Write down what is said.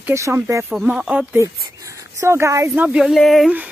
Notification bell for more updates. So guys, not be only.